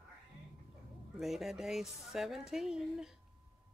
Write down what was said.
Veda day 17.